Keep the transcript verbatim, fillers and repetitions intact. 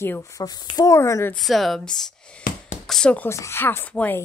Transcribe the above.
You for four hundred subs. So close to halfway.